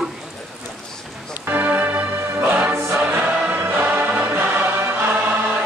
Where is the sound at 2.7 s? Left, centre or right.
Right.